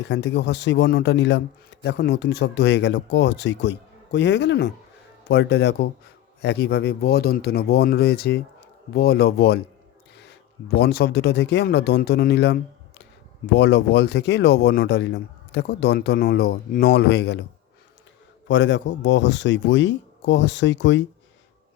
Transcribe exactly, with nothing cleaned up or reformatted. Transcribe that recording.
এখান থেকে হস্যই বর্ণটা নিলাম। দেখো নতুন শব্দ হয়ে গেল ক হস্যই কই, কই হয়ে গেল না? পরেরটা দেখো একইভাবে ব দন্তন বন রয়েছে, বল বল, বন শব্দটা থেকে আমরা দন্তন নিলাম, বল বল থেকে ল বর্ণটা নিলাম, দেখো দন্তন ল নল হয়ে গেল। পরে দেখো ব হস্যই বই, ক হস্যই কই।